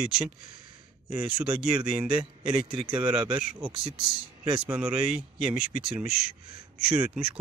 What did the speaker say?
İçin suda girdiğinde elektrikle beraber oksit resmen orayı yemiş, bitirmiş, çürütmüş.